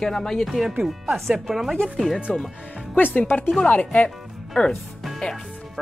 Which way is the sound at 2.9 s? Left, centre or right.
Left.